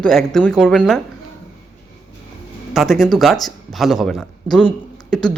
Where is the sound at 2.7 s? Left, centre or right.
Centre.